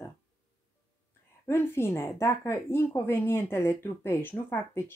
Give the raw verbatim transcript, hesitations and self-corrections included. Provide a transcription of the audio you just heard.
În fine, dacă inconvenientele trupești nu fac pe